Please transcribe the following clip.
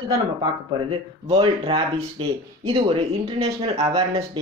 தான் நம்ம பார்க்க போகிறது வேர்ல்ட் ரேபிஸ் டே. இது ஒரு இன்டர்நேஷ்னல் அவேர்னஸ் டே.